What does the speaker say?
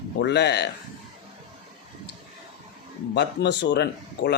உள்ள பத்மசூரன் குளம்.